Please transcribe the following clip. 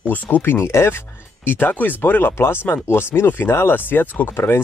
U skupini F i tako izborila plasman u osminu finala svjetskog prvenstva.